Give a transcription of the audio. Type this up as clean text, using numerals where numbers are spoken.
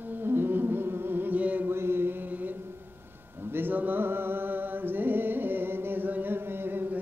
Yegwe umva izo manzi n'izo nyamibwa.